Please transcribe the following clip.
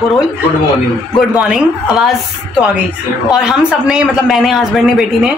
Roll. Good morning. Good morning. आवाज़ तो आ गई। और हम सब ने, मतलब मैंने, हस्बैंड ने, बेटी ने।